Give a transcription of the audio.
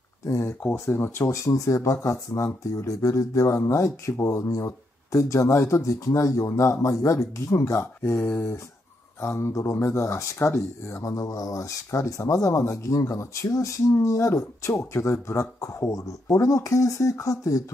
恒星の超新星爆発なんていうレベルではない規模によってじゃないとできないような、いわゆる銀河、アンドロメダしかり、天の川しかり、様々な銀河の中心にある超巨大ブラックホール。これの形成過程と